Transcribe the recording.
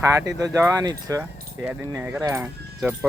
ફાટી તો જવાની જ છે. હેડીને નીકળ્યા ચપ્પલ.